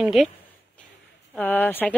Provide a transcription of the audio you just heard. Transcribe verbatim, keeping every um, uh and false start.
Gate. Cycle.